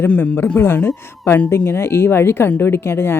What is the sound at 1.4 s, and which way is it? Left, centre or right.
Speech, left.